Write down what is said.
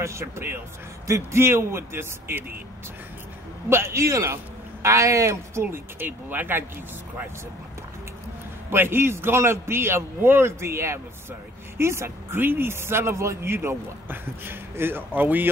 Pressure pills to deal with this idiot. But, you know, I am fully capable. I got Jesus Christ in my pocket. But he's going to be a worthy adversary. He's a greedy son of a you know what. Are we